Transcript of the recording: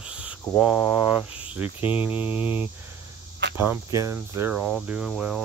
Squash, zucchini, pumpkins, they're all doing well.